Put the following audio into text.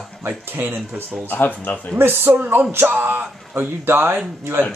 My cannon pistols. I have nothing. Missile launcher! Oh, you died? You had